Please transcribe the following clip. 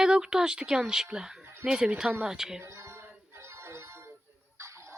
Mega kutu açtık yanlışlıkla. Neyse, bir tane daha açayım.